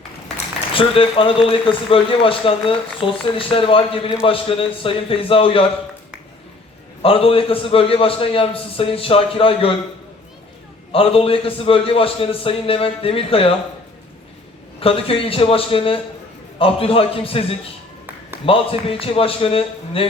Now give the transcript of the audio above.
TÜRDEF Anadolu Yakası Bölge Başkanlığı Sosyal İşler ve Ar-Ge Birim Başkanı Sayın Feyza Uyar, Anadolu Yakası Bölge Başkan Yardımcısı Sayın Şakir Aygöl, Anadolu Yakası Bölge Başkanı Sayın Levent Demirkaya, Kadıköy İlçe Başkanı Abdülhakim Sezik, Maltepe İlçe Başkanı.